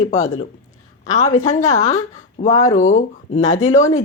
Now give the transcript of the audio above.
శ్రీపాదులు. ఆ విధంగా వారు నదిలోని